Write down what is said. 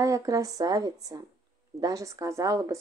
Красавица, даже сказала бы.